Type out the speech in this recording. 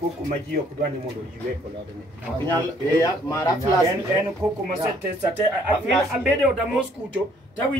Koko ma ji ok dwa ni mondo oywe e plodni. Ok nyal mara flash. En koko ma sate sate abedo e oda mos kucho.